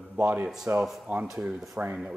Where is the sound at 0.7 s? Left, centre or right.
Right.